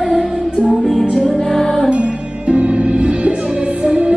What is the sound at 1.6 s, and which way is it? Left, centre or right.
Music, left.